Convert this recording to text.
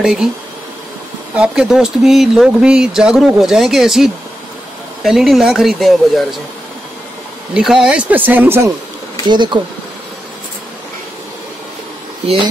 पड़ेगी। आपके दोस्त भी, लोग भी जागरूक हो जाएं कि ऐसी एलईडी ना खरीदें वो बाजार से। लिखा है इस पे सैमसंग, ये देखो, ये।